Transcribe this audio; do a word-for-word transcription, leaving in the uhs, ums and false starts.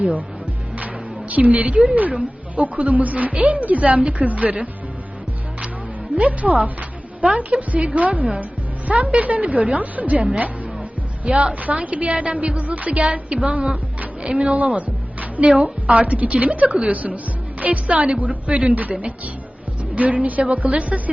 Yok. Kimleri görüyorum? Okulumuzun en gizemli kızları. Ne tuhaf. Ben kimseyi görmüyorum. Sen birilerini görüyor musun Cemre? Ya sanki bir yerden bir vızıltı geldi gibi ama emin olamadım. Ne o? Artık ikili mi takılıyorsunuz? Efsane grup bölündü demek. Görünüşe bakılırsa.